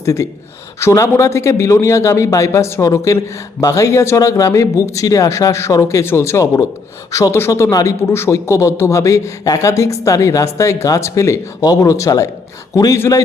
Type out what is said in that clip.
পরিস্থিতি। সোনামুড়া থেকে বিলোনিয়াগামী বাইপাস সড়কের বাঘাইয়াচড়া গ্রামে বুক চিরে আসা সড়কে চলছে অবরোধ। শত শত নারী পুরুষ ঐক্যবদ্ধভাবে একাধিক স্থানে রাস্তায় গাছ ফেলে অবরোধ চালায়। 20 জুলাই।